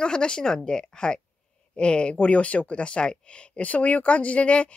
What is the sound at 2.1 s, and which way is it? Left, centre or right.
A woman's voice, left.